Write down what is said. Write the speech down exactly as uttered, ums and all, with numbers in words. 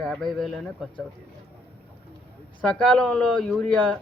యాభై వేలైనా ఖర్చు అవుతుంది. సకాలంలో యూరియా.